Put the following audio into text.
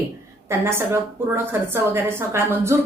त्यांना सगळं पूर्ण खर्च वगैरे सगळा मंजूर.